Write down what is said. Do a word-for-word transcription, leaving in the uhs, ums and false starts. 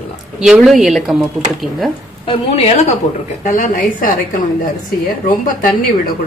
எவ்வளோ ஏலக்காய்மா போட்டிருக்கீங்க? அது மூணு ஏலக்காய் போட்டிருக்கேன். நல்லா நைஸாக அரைக்கணும் இந்த அரிசியை. ரொம்ப தண்ணி விடக்கூடாது.